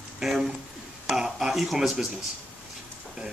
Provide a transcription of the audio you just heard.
Our e-commerce business.